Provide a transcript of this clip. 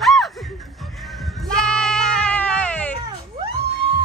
Yay!